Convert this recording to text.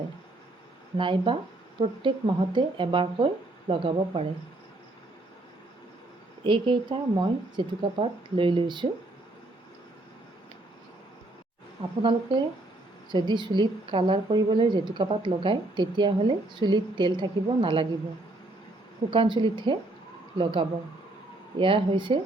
নাইবা প্ৰত্যেক মাহতে এবাৰকৈ লগাব পাৰে। এইকেইটা মই জেতুকা পাত লৈ লৈছোঁ। আপোনালোকে যদি চুলিত কালাৰ কৰিবলৈ জেতুকা পাত লগায়, তেতিয়াহ'লে চুলিত তেল থাকিব নালাগিব, শুকান চুলিতহে লগাব। এয়া হৈছে।